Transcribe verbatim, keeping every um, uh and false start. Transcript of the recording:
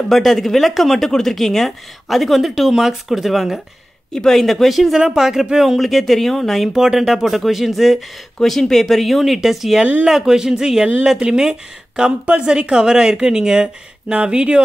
But அதுக்கு விளக்கம் மட்டும் கொடுத்துருக்கீங்க, அதுக்கு வந்து டூ மார்க்ஸ் கொடுத்துருவாங்க. இப்போ இந்த கொஷின்ஸ் எல்லாம் பார்க்குறப்ப உங்களுக்கே தெரியும், நான் இம்பார்ட்டண்ட்டாக போட்ட questions, question paper, unit test எல்லா கொஷின்ஸும் எல்லாத்துலேயுமே கம்பல்சரி கவர் ஆகிருக்கு. நீங்கள் நான் வீடியோ.